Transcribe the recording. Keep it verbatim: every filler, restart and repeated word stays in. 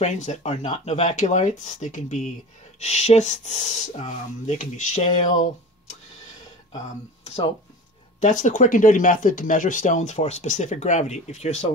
Range that are not novaculites. They can be schists, um, they can be shale. Um, so that's the quick and dirty method to measure stones for specific gravity, if you're so